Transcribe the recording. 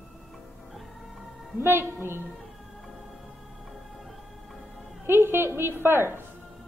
Make me. He hit me first.